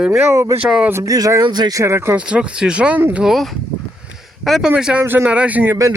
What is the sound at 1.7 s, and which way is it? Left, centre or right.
Speech, right.